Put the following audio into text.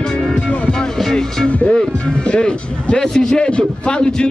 Ei, ei, desse jeito, falo de